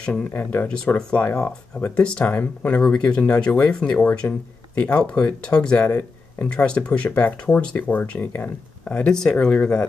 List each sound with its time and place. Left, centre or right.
0.0 s speech: centre
0.3 s speech: left
5.9 s speech: left
6.4 s speech: centre